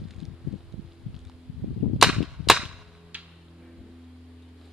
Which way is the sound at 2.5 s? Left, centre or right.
Centre.